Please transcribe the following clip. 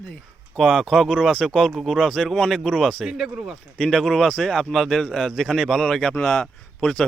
খ গ্রুপ আছে, ক গ্রুপ আছে, এরকম অনেক গ্রুপ আছে। তিনটা গ্রুপ আছে। তিনটা গ্রুপ আছে। আপনাদের যেখানে ভালো লাগে আপনারা পরিচয়।